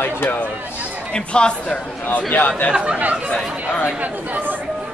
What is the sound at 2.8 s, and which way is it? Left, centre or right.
Speech, right.